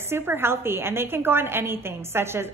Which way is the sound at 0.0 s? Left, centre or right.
Centre.